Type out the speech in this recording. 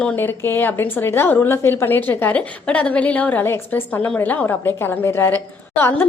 ஒன்று இருக்கே அப்படின்னு சொல்லிட்டு தான் அவர் உள்ள ஃபீல் பண்ணிட்டு இருக்காரு. பட் அதை வெளியில அவரால் எக்ஸ்பிரஸ் பண்ண முடியல. அவர் அப்படியே கிளம்பிடுறாரு. ஸோ அந்த